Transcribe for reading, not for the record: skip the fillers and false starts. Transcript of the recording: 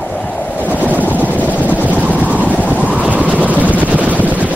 (no speech)